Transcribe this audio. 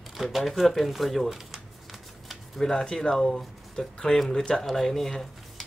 เก็บไว้เพื่อเป็นประโยชน์ เวลาที่เราจะเคลมหรือจะอะไรนี่ฮะ